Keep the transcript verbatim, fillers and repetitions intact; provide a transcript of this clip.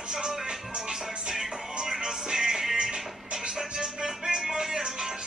Čoveku znak sigurnosti. Šta će tebi moje laži?